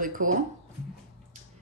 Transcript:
Really cool.